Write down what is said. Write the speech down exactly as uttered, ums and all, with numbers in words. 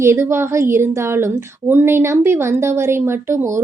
எதுவாக இருந்தாலும் உன்னை நம்பி வந்தவரை மட்டும் ஒரு.